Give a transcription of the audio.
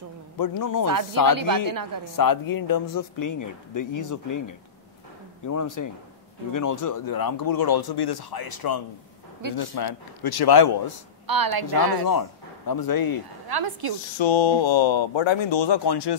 But no, सादगी वाली बातें ना करें। सादगी in terms of playing it, the ease of playing it. You know what I'm saying? You can also, Ram Kapoor could also be this high-strung businessman, which Shivaay was. Ah, like which Ram is not. Ram is very... Ram is cute. So, but I mean, those are conscious.